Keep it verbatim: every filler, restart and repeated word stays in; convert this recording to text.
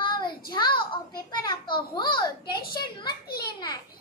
जाओ और पेपर आपका हो, टेंशन मत लेना है।